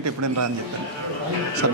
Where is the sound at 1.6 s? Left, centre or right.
Right.